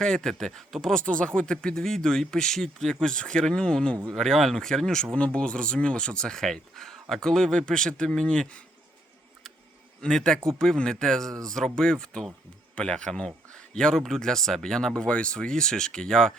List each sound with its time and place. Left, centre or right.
0.0 s speech: centre
1.0 s speech: left
4.1 s speech: centre; by 8.6 s left
10.0 s a man's voice: centre